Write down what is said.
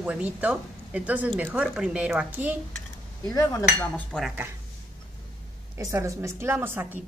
Huevito, entonces mejor primero aquí y luego nos vamos por acá. Eso los mezclamos aquí.